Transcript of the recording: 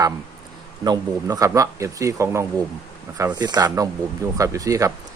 น้องบูมนะครับเนาะ FC ของน้องบูมนะครับที่ตามน้องบูมอยู่ครับ FC ครับ